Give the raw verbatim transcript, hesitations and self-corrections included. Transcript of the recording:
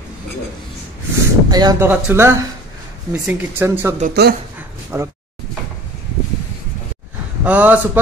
Ayang dorat chula Mising Kitchen sot doto. Supak.